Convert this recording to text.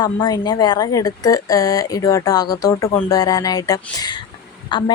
അമ്മ പിന്നെ വിറകെടുത്ത് ഇടുക കേട്ടോ അകത്തോട്ട് കൊണ്ടുവരാനായിട്ട്. അമ്മ.